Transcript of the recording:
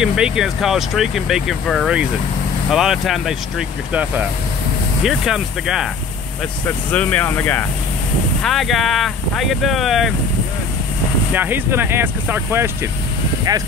Beacon is called streaking beacon for a reason. A lot of time they streak your stuff up. Here comes the guy. Let's zoom in on the guy. Hi guy, how you doing? Good. Now he's gonna ask us our question. Ask.